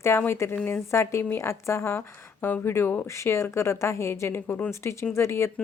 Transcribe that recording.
त्या मैत्रिणींसाठी मी आजचा हा व्हिडिओ शेअर करत आहे, जेणेकरून स्टिचिंग जरी येत